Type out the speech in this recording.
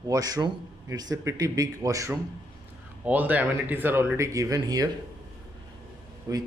Washroom, it's a pretty big washroom. All the amenities are already given here with